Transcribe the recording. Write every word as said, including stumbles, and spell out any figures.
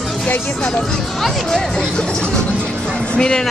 Y aquí está. Miren.